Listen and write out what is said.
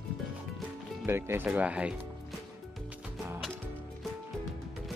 Balik tayo sa bahay.